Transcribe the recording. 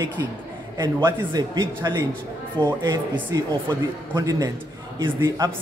Making. And what is a big challenge for AFBC or for the continent is the